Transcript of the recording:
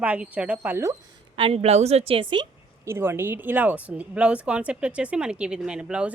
బాగా ఇచ్చాడో పళ్ళు. అండ్ బ్లౌజ్ వచ్చేసి ఇదిగోండి ఇలా వస్తుంది. బ్లౌజ్ కాన్సెప్ట్ వచ్చేసి మనకి ఈ విధమైన బ్లౌజ్.